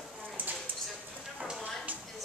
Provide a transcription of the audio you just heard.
Performing group. So group number one is.